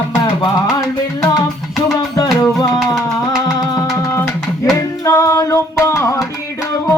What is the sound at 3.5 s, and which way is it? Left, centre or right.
Music, left.